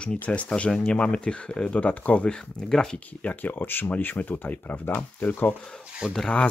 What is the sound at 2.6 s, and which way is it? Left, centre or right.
Speech, centre.